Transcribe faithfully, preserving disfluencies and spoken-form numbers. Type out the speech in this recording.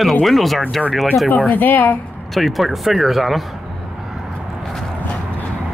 And the windows aren't dirty like they were. Over there. Until you put your fingers on them.